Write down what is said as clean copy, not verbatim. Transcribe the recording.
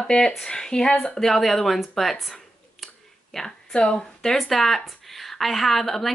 He has all the other ones, but yeah. So there's that. I have a blanket.